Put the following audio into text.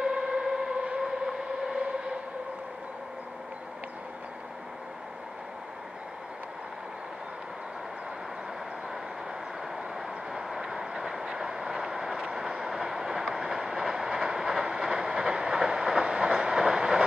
(no speech)